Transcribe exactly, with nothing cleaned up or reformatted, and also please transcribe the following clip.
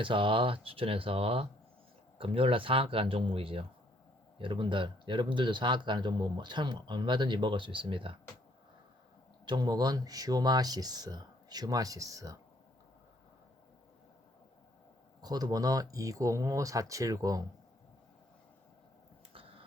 에서 추천해서 금요일날 상한가 간 종목이죠. 여러분들, 여러분들도 상한가 가는 종목 뭐 참 얼마든지 먹을 수 있습니다. 종목은 휴마시스, 휴마시스. 코드번호 이공오사칠공.